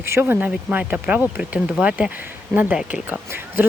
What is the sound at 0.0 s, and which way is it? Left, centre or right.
Speech, right.